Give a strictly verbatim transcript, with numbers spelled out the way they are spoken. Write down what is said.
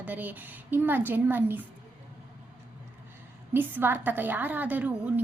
ನಿಮ್ಮ ಜನ್ಮ ನಿಸ್ ನಿಸ್ಸಾರ್ಥಕ. ಯಾರಾದರೂ.